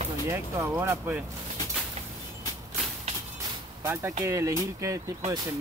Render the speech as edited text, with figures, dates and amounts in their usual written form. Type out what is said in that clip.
Proyecto ahora pues falta que elegir qué tipo de semilla.